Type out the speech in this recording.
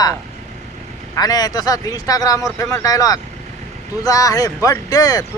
आणि तसंच इंस्टाग्रामवर फेमस डायलॉग, तुझा आहे बर्थडे.